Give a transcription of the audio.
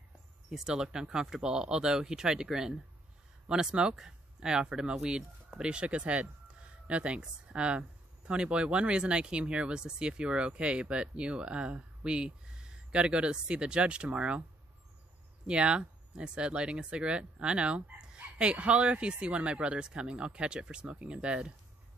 He still looked uncomfortable, although he tried to grin. "Want to smoke?" I offered him a weed, but he shook his head. "No thanks. Ponyboy, one reason I came here was to see if you were okay, but we gotta go to see the judge tomorrow." "Yeah," I said, lighting a cigarette. "I know. Hey, holler if you see one of my brothers coming. I'll catch it for smoking in bed."